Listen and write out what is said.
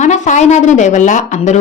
మన సాయినాథుని దయవల్ల అందరూ